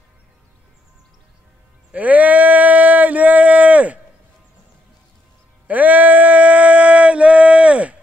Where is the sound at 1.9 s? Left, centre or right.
Right.